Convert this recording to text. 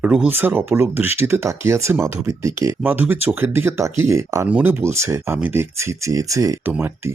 Ruhul sir অপলক দৃষ্টিতে তাকিয়ে আছে মাধবীর দিকে। মাধবীর চোখের দিকে তাকিয়ে আনমনে বলছে, আমি দেখছি চেয়ে চেয়ে তোমার।